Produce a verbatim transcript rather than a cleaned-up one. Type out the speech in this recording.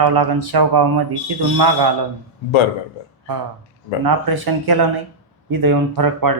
लागन शेवगावमध्ये, तिथून मागं आलो मी. बर बर बर हा. बरं. पण ऑपरेशन केलं नाही, इथं येऊन फरक पडला.